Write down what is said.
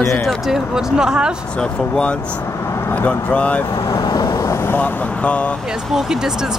What does it not do? What does it not have? So for once, I don't drive, park my car. Yeah, it's walking distance.